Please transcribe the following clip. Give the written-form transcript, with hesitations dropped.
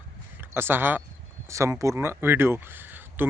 असा हा संपूर्ण व्हिडिओ. तुम्ही.